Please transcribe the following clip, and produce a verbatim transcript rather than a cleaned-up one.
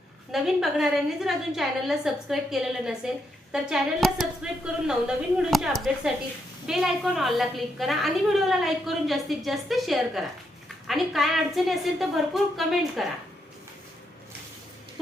नवीन बघणाऱ्यांनी जर अजून चॅनलला सबस्क्राईब केलेलं नसेल तर चॅनलला सबस्क्राईब करून नवनवीन व्हिडिओच्या अपडेटसाठी बेल आयकॉन ऑलला क्लिक करा आणि व्हिडिओला लाईक करून जास्तीत जास्त शेअर करा आणि काय अडचणी असेल तर भरपूर कमेंट करा.